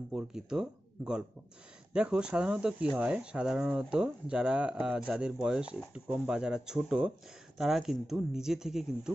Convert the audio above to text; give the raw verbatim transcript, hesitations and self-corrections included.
সম্পর্কিত গল্প। দেখো, সাধারণত কি হয়, সাধারণত যারা যাদের বয়স একটু কম বা যারা ছোট, তারা কিন্তু নিজে থেকে কিন্তু।